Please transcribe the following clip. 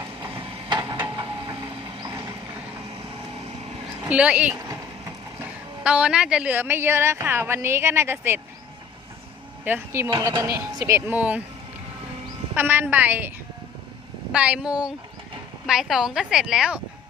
เหลืออีก ตอน่าจะเหลือไม่เยอะแล้วค่ะ วันนี้ก็น่าจะเสร็จ เดี๋ยวกี่โมงแล้วตอนนี้ 11 โมง ประมาณบ่ายโมง บ่าย 2ก็เสร็จแล้ว